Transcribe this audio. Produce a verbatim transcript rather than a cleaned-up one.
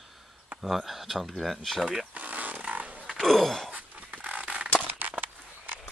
Right, time to get out and show you. Oh.